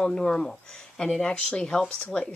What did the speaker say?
Normal, and it actually helps to let your